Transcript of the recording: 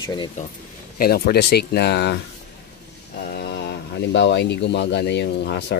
Nito. Kaya lang for the sake na halimbawa hindi gumagana yung hazard.